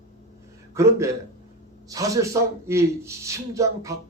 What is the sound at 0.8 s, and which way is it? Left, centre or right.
Speech, centre.